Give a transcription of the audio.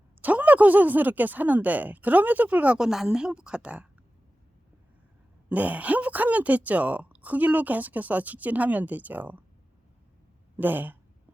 정말 고생스럽게 사는데 그럼에도 불구하고 나는 행복하다. 네, 행복하면 됐죠. 그 길로 계속해서 직진하면 되죠. 네.